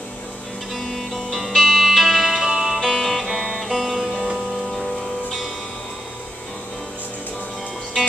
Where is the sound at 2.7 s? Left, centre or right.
Centre.